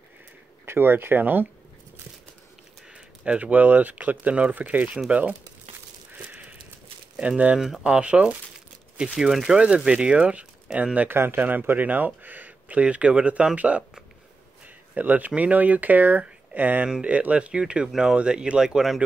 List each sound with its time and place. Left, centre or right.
0.7 s speech: right
2.9 s speech: right
6.3 s a sound: right
7.2 s speech: right
7.5 s speech: centre
7.8 s speech: centre
15.0 s speech: right; by 19.0 s centre